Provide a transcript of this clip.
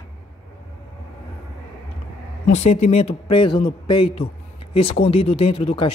Um sentimento preso no peito, escondido dentro do castelo.